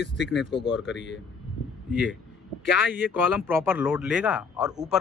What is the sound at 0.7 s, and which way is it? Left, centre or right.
Speech, centre.